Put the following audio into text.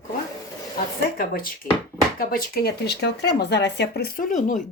А це кабачки. Кабачки я трішки окремо, зараз я присолю, ну.